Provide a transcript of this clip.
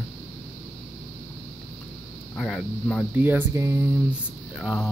I got my DS games.